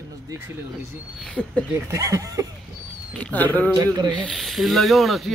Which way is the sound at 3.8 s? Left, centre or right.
Right.